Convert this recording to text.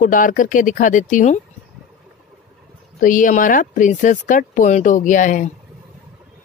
Dark करके दिखा देती हूँ। तो ये हमारा princess cut point हो गया है।